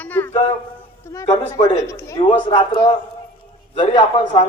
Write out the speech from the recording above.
तितकं कमीच पडेल. दिवस रात्र जरी आपण सांग.